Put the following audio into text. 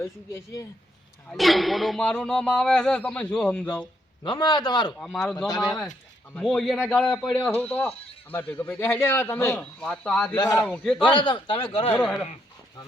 શું કે છે? અલ્યા, ગોડો મારું નામ આવે છે, તમે શું સમજાવ? નામ આવે તમારું? આ મારું નામ આવે, હું એના ગાળે પડ્યો છું તો. અમાર ભેગો ભેગા હેડ્યા તમે. વાત તો આધી લે, ઊંઘી તો. કરો તમે કરો. કરો, હેડો.